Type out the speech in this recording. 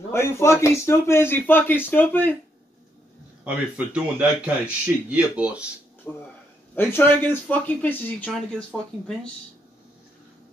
Are you fucking stupid? Is he fucking stupid? I mean, for doing that kind of shit, yeah, boss. Are you trying to get his fucking piss? Is he trying to get his fucking piss?